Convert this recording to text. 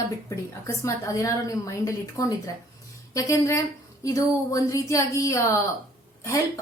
ಬಿಟ್ಬಿಡಿ, ಅಕಸ್ಮಾತ್ ಅದೇನಾದ್ರು ನಿಮ್ ಮೈಂಡಲ್ಲಿ ಇಟ್ಕೊಂಡಿದ್ರೆ. ಯಾಕೆಂದ್ರೆ ಇದು ಒಂದ್ ರೀತಿಯಾಗಿ ಹೆಲ್ಪ್.